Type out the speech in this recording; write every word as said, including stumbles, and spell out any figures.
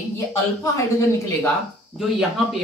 ये alpha hydrogen निकलेगा जो यहाँ पे।